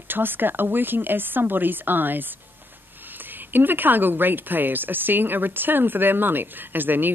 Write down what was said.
Tosca are working as somebody's eyes. Invercargill ratepayers are seeing a return for their money as their new